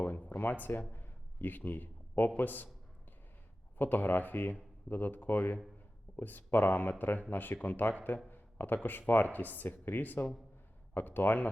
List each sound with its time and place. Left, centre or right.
0.0 s a sound: left
0.9 s a man's voice: left
3.8 s speech: left